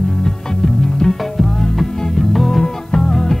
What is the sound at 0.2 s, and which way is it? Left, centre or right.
Music, centre.